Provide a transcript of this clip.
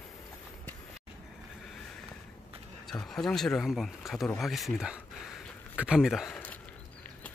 자, 화장실을 한번 가도록 하겠습니다. 급합니다.